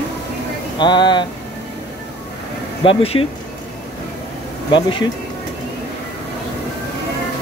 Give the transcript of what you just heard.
Bamboo shoot? Bamboo shoot?